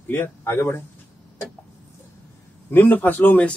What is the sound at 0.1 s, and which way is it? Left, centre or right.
Speech, left.